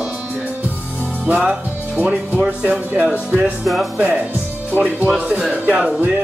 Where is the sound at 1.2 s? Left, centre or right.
Right.